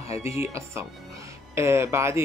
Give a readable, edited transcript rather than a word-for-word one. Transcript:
هذه الثورة. بعدين.